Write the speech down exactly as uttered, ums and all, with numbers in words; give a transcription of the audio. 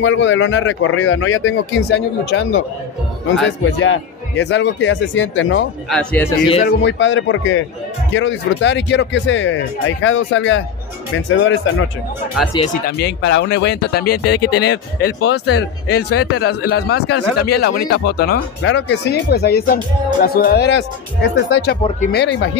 Algo de lona recorrida, ¿no? Ya tengo quince años luchando. Entonces, pues ya, y es algo que ya se siente, ¿no? y Así es, así es. Es algo muy padre porque quiero disfrutar y quiero que ese ahijado salga vencedor esta noche. Así es, y también para un evento también tiene que tener el póster, el suéter, las, las máscaras claro y también la sí. bonita foto, ¿no? Claro que sí, pues ahí están las sudaderas. Esta está hecha por Quimera, imagínate.